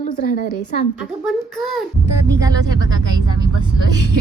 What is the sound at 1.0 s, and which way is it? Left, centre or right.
A woman's voice, centre.